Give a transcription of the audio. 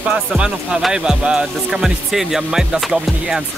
Spaß, da waren noch ein paar Weiber, aber das kann man nicht zählen. Die meinten das, glaube ich, nicht ernst.